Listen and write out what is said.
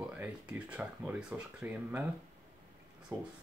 Egy kis Chuck Norrisos krémmel, szósz.